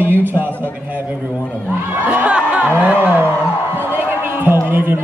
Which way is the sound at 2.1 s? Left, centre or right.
Right.